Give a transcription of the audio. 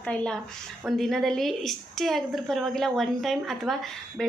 ಇಲ್ಲ. ಒಂದು ದಿನದಲ್ಲಿ ಇಷ್ಟೇ ಆಗಿದ್ರೂ ಪರವಾಗಿಲ್ಲ, ಒನ್ ಟೈಮ್ ಅಥವಾ.